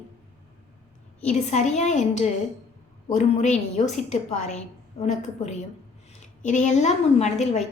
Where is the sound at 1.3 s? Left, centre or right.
Left.